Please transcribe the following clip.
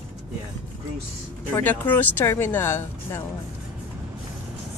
Yeah, cruise For the cruise terminal. That one.